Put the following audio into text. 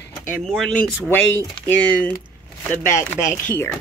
And more links way in the back here.